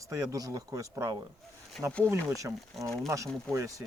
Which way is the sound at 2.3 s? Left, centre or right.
Right.